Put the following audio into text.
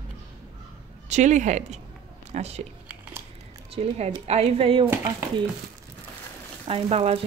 Chili Red. Achei. Chili Red. Aí veio aqui a embalagem.